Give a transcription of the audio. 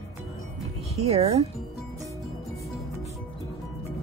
Maybe here.